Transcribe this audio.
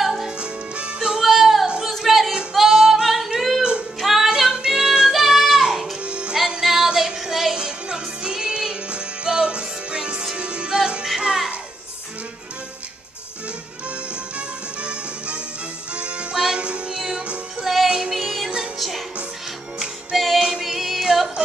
The world was ready for a new kind of music, and now they play it from Steamboat Springs to La Paz. When you play me the jazz hot, baby, oh.